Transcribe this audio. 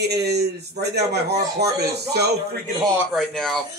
Is right now my apartment is so freaking hot right now.